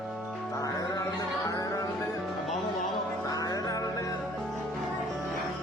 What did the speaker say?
താഴെ ഒരാളുണ്ട്, താഴെ ഒരാളുണ്ട്, താഴെ ഒരാളുണ്ട്.